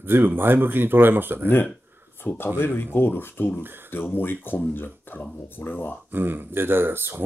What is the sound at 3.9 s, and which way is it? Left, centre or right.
Speech, left.